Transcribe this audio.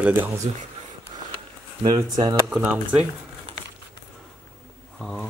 देखाउँछु। मेरो च्यानलको नाम चाहिँ।